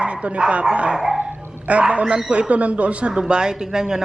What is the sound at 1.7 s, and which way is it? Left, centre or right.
A man's voice, right.